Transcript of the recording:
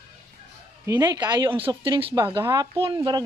Hinay kaayo ang soft drinks ba gahapon barag.